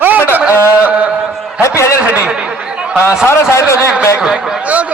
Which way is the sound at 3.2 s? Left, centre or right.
Left.